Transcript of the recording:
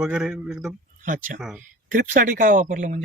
वगैरे एकदम. अच्छा. हा. थ्रिपसाठी काय वापरलं म्हणजे?